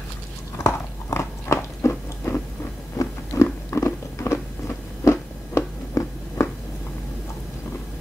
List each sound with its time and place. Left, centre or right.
0.7 s biting: left
3.3 s biting: left